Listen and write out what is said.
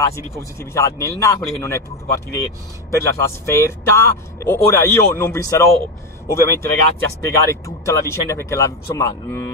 Casi di positività nel Napoli, che non è potuto partire per la trasferta. Ora io non vi sarò ovviamente, ragazzi, a spiegare tutta la vicenda perché insomma.